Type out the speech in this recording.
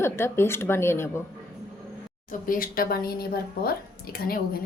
একটা পেস্ট বানিয়ে নেব। তো পেস্টটা বানিয়ে নেবার পর এখানে ওভেনে।